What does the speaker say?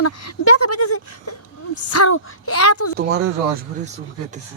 না, ব্যথা পেতেছে, ছাড়ো এত। তোমার ওই রস ভরে চুলকাইতেছে।